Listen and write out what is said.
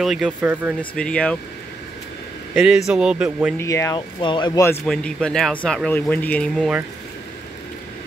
Really go further in this video. It is a little bit windy out. Well, it was windy, but now it's not really windy anymore.